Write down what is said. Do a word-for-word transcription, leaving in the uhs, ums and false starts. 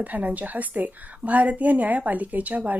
पंतप्रधानांच्या हस्ते भारतीय न्यायपालिकेच्या.